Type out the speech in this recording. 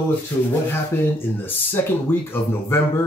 As to what happened in the second week of November.